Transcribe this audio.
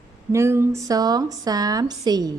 หนึ่ง สอง สาม สี่